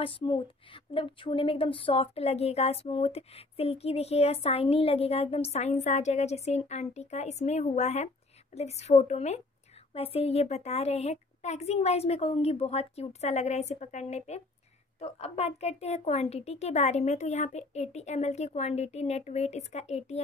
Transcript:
Smooth, मतलब छूने में एकदम सॉफ्ट लगेगा, स्मूथ सिल्की दिखेगा, शाइनी लगेगा, एकदम साइंस आ जाएगा जैसे आंटी का इसमें हुआ है, मतलब इस फोटो में वैसे ये बता रहे हैं। पैकेजिंग वाइज मैं कहूँगी बहुत क्यूट सा लग रहा है इसे पकड़ने पे। तो अब बात करते हैं क्वांटिटी के बारे में। तो यहाँ पे 80 ml की quantity, net weight इसका 80।